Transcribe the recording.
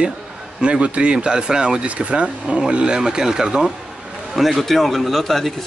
نلقوا treillis نتاع ال frein وال disque frein والمكان ال cardan، ونلقوا triangle من اللوطه هذيك.